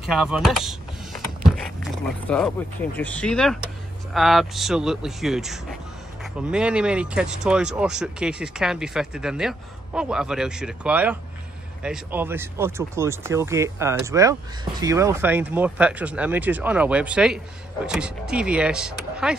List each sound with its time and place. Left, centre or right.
0.0 s vehicle: centre
3.0 s speech: centre